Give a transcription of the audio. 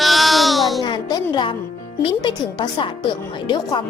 คืนวันงานเต้นรำ มิ้นไปถึงปราสาทเปลือกหอยด้วยความ